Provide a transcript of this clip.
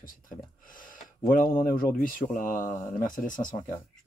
Que c'est très bien. Voilà, on en est aujourd'hui sur la Mercedes 500K.